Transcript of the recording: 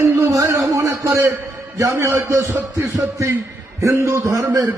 হিন্দু ভাইরা মনে করে যে আমি হয়তো সত্যি সত্যি হিন্দু ধর্মের।